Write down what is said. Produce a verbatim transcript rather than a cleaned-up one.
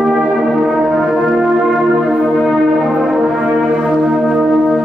(no speech)